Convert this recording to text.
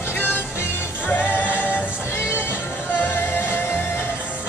Could be dressed in lace.